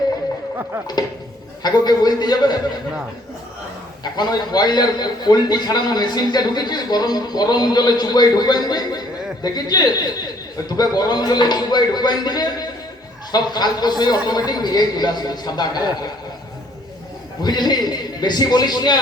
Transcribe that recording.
হ্যাঁ, কে বলতে যাবে? এখন ওই ব্রয়লার পোল্ট্রি ছাড়ানো মেশিনটা ঢুকেছিস, গরম গরম জলে চুবাই ঢুকাই দিবে, দেখেছিস? ওই তোকে গরম জলে চুবাই ঢুকাই দিবে, সব খালকোষ হয়ে অটোমেটিক বেরিয়ে চলে আসবে সাদা কালো। বুঝলি? বেশি বলিস না।